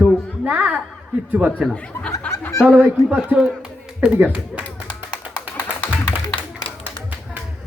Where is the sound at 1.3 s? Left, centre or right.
Right.